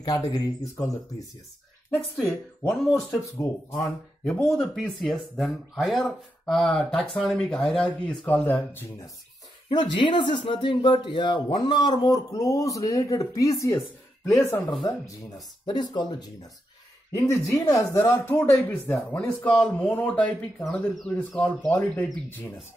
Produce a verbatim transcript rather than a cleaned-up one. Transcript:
Category is called the P C S. Next, one more steps go on above the P C S, then higher uh, taxonomic hierarchy is called the genus. You know, genus is nothing but uh, one or more close related P C S placed under the genus. That is called the genus. In the genus, there are two types there. One is called monotypic, another is called polytypic genus.